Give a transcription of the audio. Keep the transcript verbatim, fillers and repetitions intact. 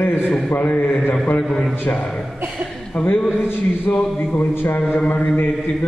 Su quale, da quale cominciare. Avevo deciso di cominciare da Marinetti.